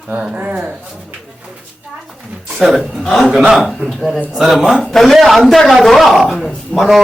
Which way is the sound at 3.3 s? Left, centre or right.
Centre.